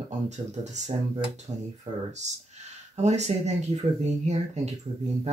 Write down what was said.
Until the December 21st. I want to say thank you for being here. Thank you for being back.